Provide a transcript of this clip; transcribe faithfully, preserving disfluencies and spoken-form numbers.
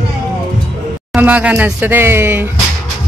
Ama khan ase de.